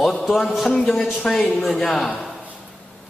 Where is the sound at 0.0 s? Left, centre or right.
Centre.